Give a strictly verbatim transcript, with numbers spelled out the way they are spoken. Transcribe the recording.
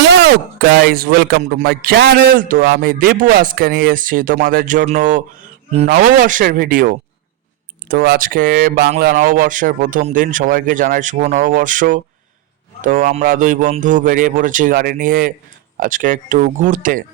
Hello guys, welcome to my channel. তো আমি দীপু, আজকে নিয়ে এসেছি তোমাদের জন্য নববর্ষের ভিডিও। তো আজকে বাংলা নববর্ষের প্রথম দিন, সবাইকে জানাই শুভ নববর্ষ। তো আমরা দুই বন্ধু বেরিয়ে পড়েছি গাড়ি নিয়ে আজকে একটু ঘুরতে।